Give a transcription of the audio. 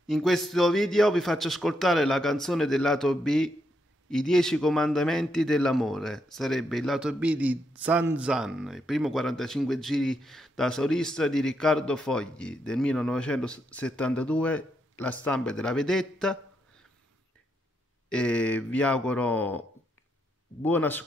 In questo video vi faccio ascoltare la canzone del lato B, I 10 Comandamenti dell'Amore. Sarebbe il lato B di Zanzan, il primo 45 giri da solista di Riccardo Fogli del 1972, la stampa della Vedetta. E vi auguro buon ascolto.